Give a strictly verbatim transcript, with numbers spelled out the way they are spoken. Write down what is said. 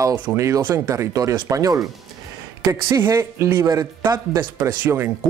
Unidos en territorio español, que exige libertad de expresión en Cuba.